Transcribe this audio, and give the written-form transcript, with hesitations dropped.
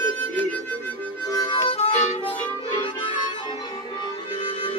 Disse.